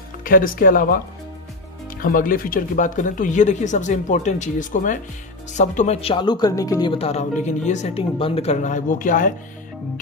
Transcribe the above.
खैर इसके अलावा हम अगले फीचर की बात करें तो ये देखिए सबसे इंपॉर्टेंट चीज़, इसको मैं सब तो मैं चालू करने के लिए बता रहा हूँ, लेकिन ये सेटिंग बंद करना है। वो क्या है?